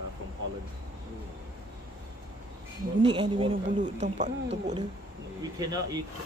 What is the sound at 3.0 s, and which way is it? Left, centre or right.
Speech, centre.